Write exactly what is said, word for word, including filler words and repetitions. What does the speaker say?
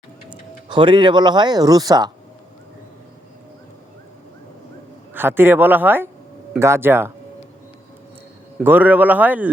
হরিণরে বলা হয় রুসা। হাতিরে বলা হয় গাজা। গরুরে বলা হয়।